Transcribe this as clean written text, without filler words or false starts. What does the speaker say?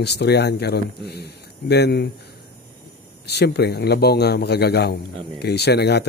Istoryahan karon. Then siyempre ang labaw nga makagagahom. Amen. Kay siya naghatag.